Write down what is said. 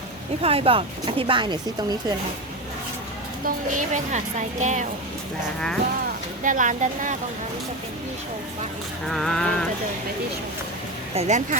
พี่พลอยบอกอธิบายหน่อยสิตรงนี้คืออะไร ตรงนี้เป็นหาดทรายแก้ว นะ ก็ด้านร้านด้านหน้าตรงนั้นจะเป็นที่โชว์ไฟ อ๋อ เราจะเดินไปที่โชว์ไฟ แต่ด้านข้าง